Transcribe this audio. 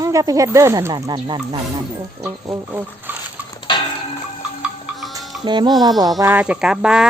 อย่าไปเฮ็ดเด้อ นั่นนั่นนั่นนั่นนั่น โอ้ โอ้ โอ้ โอ้ แม่โมมาบอกว่าจะกลับบ้